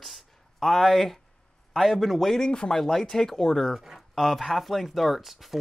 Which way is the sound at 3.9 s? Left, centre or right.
Centre.